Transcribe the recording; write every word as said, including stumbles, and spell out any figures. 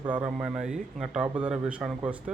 ప్రారంభమైనాయి. ఇంకా టాప్ ధర విషయానికి వస్తే.